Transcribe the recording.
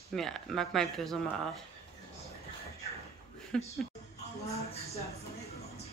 Ja, maak mijn puzzel maar af. Laatste.